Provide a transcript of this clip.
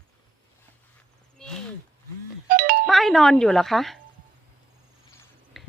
นี่ ป้ายนอนอยู่เหรอคะ?